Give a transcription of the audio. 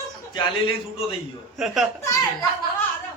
ચાલી લઈને છૂટો થઈ ગયો.